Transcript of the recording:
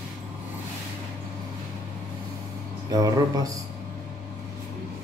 Lavarropas.